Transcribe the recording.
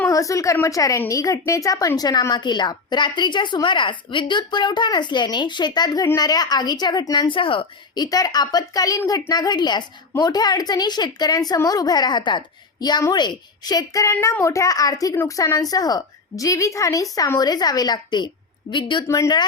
महसूल कर्मचाऱ्यांनी घटनेचा पंचनामा केला. रात्रीच्या सुमारास विद्युत पुरवठा नसल्याने शेतात घडणाऱ्या आगीच्या घटनांसह इतर आपत्कालीन घटना घडल्यास मोठ्या अडचणी शेतकऱ्यांसमोर उभ्या राहतात. यामुळे शेतकऱ्यांना मोठ्या आर्थिक नुकसानांसह जीवितहानीस सामोरे जावे लागते. विद्युत मंडळाने.